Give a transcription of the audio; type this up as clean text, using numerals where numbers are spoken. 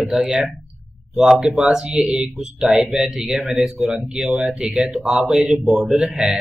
होता क्या है, तो आपके पास ये एक कुछ टाइप है, ठीक है, मैंने इसको रन किया हुआ है, ठीक है। तो आपका ये जो बॉर्डर है।